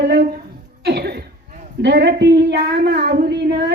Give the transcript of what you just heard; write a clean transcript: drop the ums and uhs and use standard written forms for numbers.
धरती या माऊलीन.